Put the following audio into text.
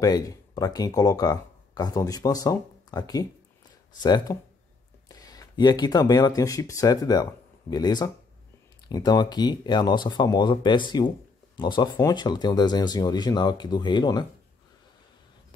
Pad para quem colocar cartão de expansão aqui, certo? E aqui também ela tem o chipset dela, beleza? Então aqui é a nossa famosa PSU, nossa fonte, ela tem um desenhozinho original aqui do Halo, né?